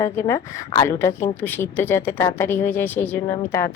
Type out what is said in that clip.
লাগে না। আলুটা কিন্তু সিদ্ধ যাতে তাড়াতাড়ি হয়ে যায় সেই জন্য আমি তাড়াতাড়ি।